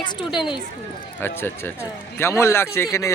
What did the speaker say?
Student এই school. আচ্ছা আচ্ছা আচ্ছা, কেমন লাগছে এখানে?